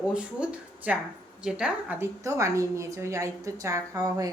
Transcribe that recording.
ওষুধ, চা, যেটা আদিত্য বানিয়ে নিয়েছে। ওই আদিত্য চা খাওয়া হয়ে।